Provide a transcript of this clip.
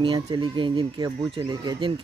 चली गई, जिनके अब्बू चले गए, जिनके।